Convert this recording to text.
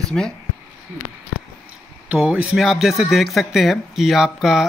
इसमें आप जैसे देख सकते हैं कि आपका